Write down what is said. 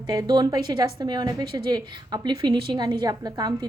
ते दोन पैसे जास्त मिळवण्यापेक्षा जे आपली फिनिशिंग आणि जे आपलं काम.